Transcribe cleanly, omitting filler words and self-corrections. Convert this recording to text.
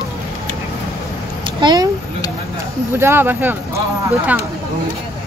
बुदा माबासो गोथां।